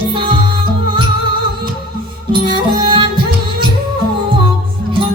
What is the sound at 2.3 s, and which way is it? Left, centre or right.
Music, centre.